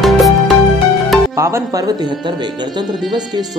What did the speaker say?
पावन पर्व 73वें गणतंत्र दिवस के।